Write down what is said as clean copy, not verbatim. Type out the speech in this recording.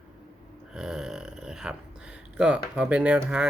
นะครับ ก็พอเป็นแนวทาง